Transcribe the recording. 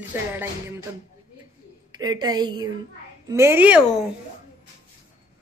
से लड़ाएंगे, मतलब क्रेटा आएगी मेरी है वो।